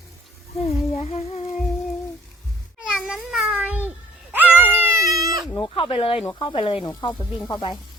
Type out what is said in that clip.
ยาย อย่างนั้นหน่อย หนูเข้าไปเลย หนูเข้าไปเลย หนูเข้าไปวิ่งเข้าไป